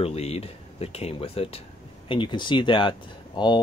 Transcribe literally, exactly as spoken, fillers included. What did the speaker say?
Lead that came with it, and you can see that all